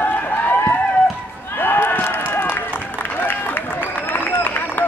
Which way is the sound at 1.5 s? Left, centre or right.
Left.